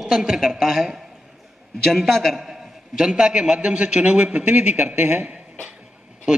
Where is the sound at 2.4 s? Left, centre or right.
Centre.